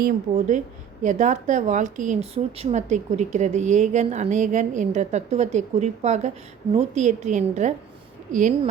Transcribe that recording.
போது யதார்த்த வாழ்க்கையின் சூட்சுமத்தைக் குறிக்கிறது. ஏகன் அநேகன் என்ற தத்துவத்தை குறிப்பாக 108 என்ற எண்.